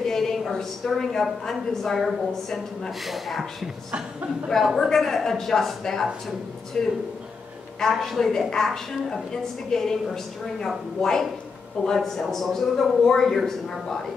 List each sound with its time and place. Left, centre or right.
0.0 s a woman's voice: centre
7.9 s a woman's voice: centre